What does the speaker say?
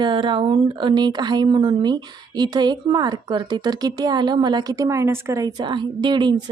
Round neck आहे म्हणून मी इथं एक मार्क करते. तर किती आलं, मला किती मायनस करायचं आहे, 1.5 इंच.